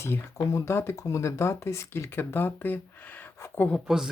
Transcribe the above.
Кому дати, кому не дати, скільки дати, в кого позичити.